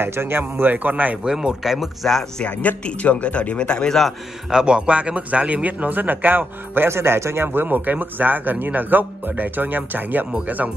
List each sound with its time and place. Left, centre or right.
0.0 s speech: right
1.2 s speech: centre
2.4 s a man's voice: left
4.5 s speech: centre